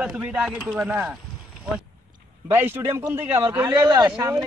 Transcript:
তুমি এটা আগে কইবা না। ভাই, স্টেডিয়াম কোন দিকে আমার কইলে? সামনে।